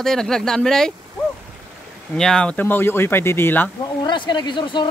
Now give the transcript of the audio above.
Ate, nagnagnaan mi na eh. Nya, ito mauyoy pa didila. 2 oras ka nagisursur.